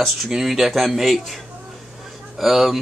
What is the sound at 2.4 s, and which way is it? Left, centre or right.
Speech, centre.